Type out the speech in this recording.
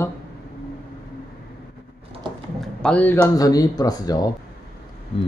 빨간 선이 플러스죠.